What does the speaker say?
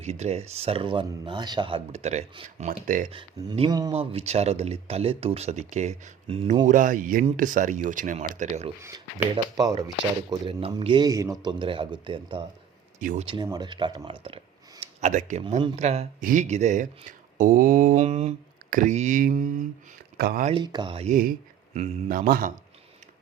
ಇದ್ದರೆ ಸರ್ವನಾಶ ಆಗಿಬಿಡ್ತಾರೆ. ಮತ್ತು ನಿಮ್ಮ ವಿಚಾರದಲ್ಲಿ ತಲೆ ತೂರ್ಸೋದಕ್ಕೆ 108 ಸಾರಿ ಯೋಚನೆ ಮಾಡ್ತಾರೆ ಅವರು. ಬೇಡಪ್ಪ, ಅವರ ವಿಚಾರಕ್ಕೆ ಹೋದರೆ ನಮಗೇ ಏನೋ ತೊಂದರೆ ಆಗುತ್ತೆ ಅಂತ ಯೋಚನೆ ಮಾಡೋಕ್ಕೆ ಸ್ಟಾರ್ಟ್ ಮಾಡ್ತಾರೆ. ಅದಕ್ಕೆ ಮಂತ್ರ ಹೀಗಿದೆ: ಓಂ ಕ್ರೀಂ ಕಾಳಿಕಾಯೇ ನಮಃ.